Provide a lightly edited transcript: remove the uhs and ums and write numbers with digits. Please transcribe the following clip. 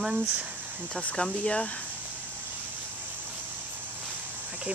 In Tuscumbia. I came